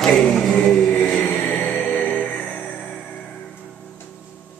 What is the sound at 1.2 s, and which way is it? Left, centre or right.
Music, left.